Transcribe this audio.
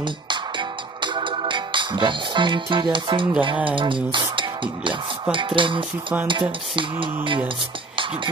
Las mentiras y engaños y las patrañas y fantasías.